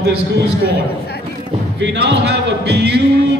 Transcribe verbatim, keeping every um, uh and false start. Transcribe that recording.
The school squad. We now have a beautiful.